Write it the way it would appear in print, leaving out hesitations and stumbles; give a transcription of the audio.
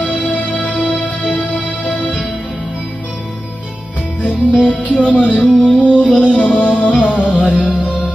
E mo chiama le nuvole mare.